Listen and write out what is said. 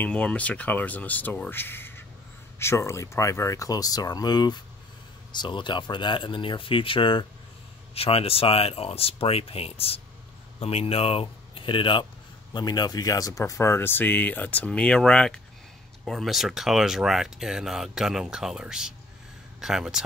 More Mr. Colors in the store shortly, probably very close to our move. So look out for that in the near future. Trying to decide on spray paints. Let me know, hit it up. Let me know if you guys would prefer to see a Tamiya rack or Mr. Colors rack in Gundam colors. Kind of a